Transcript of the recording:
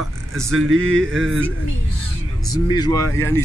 الزميج، ويعني.